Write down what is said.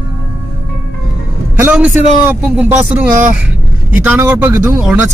Hello, Mising appíng kumpasudung, Itanagar pé gídung, Arunachal.